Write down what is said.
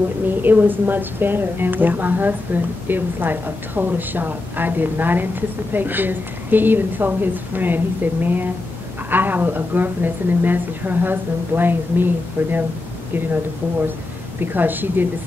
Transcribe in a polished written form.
With me, it was much better. And with my husband, it was like a total shock. I did not anticipate this. He even told his friend, he said, man, I have a girlfriend that's in the message. Her husband blames me for them getting a divorce because she did the